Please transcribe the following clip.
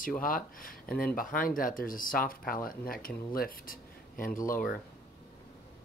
Too hot. And then behind that there's a soft palate, and that can lift and lower.